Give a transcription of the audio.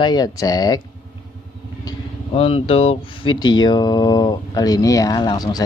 Saya cek untuk video kali ini ya, langsung.